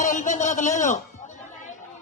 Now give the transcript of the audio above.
వెళ్ళిపోయిన తర్వాత లేదు.